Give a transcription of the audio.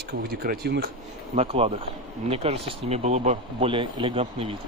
Декоративных накладок. Мне кажется, с ними было бы более элегантный вид.